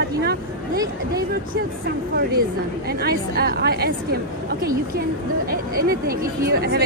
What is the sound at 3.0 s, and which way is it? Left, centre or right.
Speech, right.